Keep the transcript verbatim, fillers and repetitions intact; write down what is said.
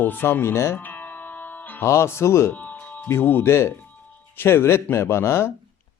Olsam yine, hasılı bihude çevretme bana.